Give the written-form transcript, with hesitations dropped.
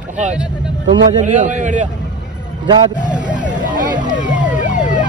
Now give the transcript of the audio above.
तो मजा लिया। बढ़िया। जा।